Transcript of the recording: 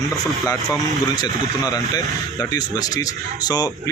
Wonderful platform గురించి ఎతుకుతున్నారంటే that is Vestige. So.